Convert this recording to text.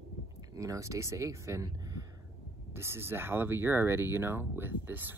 You know, stay safe. And this is a hell of a year already, you know, with this.